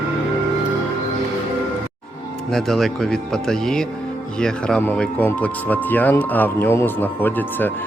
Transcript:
Недалеко від Паттайї є храмовий комплекс Ват Ян, а в ньому знаходяться